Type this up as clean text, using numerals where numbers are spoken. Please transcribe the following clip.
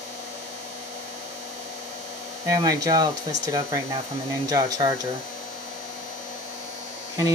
I have my jaw twisted up right now from the Ninjaw charger. Can you